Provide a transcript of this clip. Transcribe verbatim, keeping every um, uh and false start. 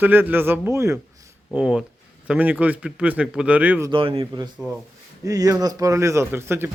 Пістолет для забою. От. Це мені колись підписник подарив, з Данії прислав. І є в нас паралізатор. Кстати,